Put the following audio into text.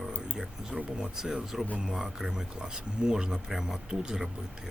Як ми зробимо це? Зробимо окремий клас. Можна прямо тут зробити.